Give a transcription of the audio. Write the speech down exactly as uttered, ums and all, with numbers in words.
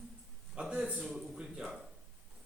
А де це укриття?